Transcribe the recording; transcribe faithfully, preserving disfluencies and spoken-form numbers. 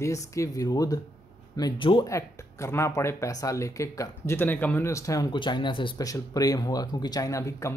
देश के विरोध में जो एक्ट करना पड़े पैसा लेके कर। जितने कम्युनिस्ट हैं उनको चाइना से स्पेशल प्रेम होगा, क्योंकि चाइना भी।